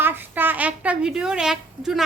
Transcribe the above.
5টা, একটা ভিডিওর একজন।